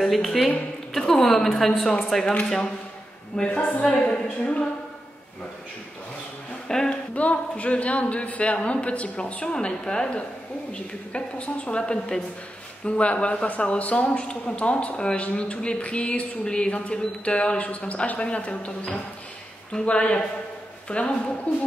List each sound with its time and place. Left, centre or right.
0.0 s a woman's voice: centre
2.3 s speech: left
6.9 s speech: left